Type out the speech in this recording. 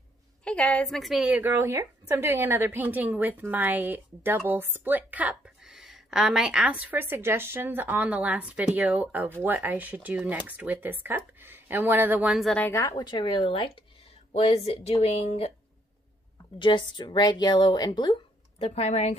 Hey guys, Mixed Media Girl here. So I'm doing another painting with my double split cup. I asked for suggestions on the last video of what I should do next with this cup. And one of the ones that I got, which I really liked, was doing just red, yellow, and blue, the primary